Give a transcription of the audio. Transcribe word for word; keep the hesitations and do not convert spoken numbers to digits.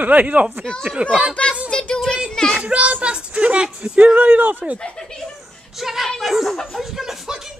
Right off it, you Rob has to do it next. Rob has to do it next. You're right off it. Shut up! I was gonna fucking.